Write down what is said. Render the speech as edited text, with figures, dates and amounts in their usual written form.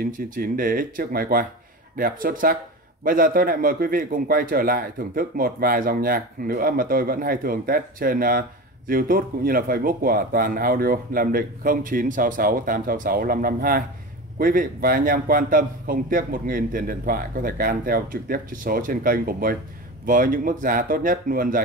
999DX trước máy quay, đẹp xuất sắc. Bây giờ tôi lại mời quý vị cùng quay trở lại thưởng thức một vài dòng nhạc nữa mà tôi vẫn hay thường test trên YouTube cũng như là Facebook của Toàn Audio Nam Định 0966 866 552. Quý vị và anh em quan tâm không tiếc 1.000 tiền điện thoại có thể can theo trực tiếp số trên kênh của mình với những mức giá tốt nhất luôn dành.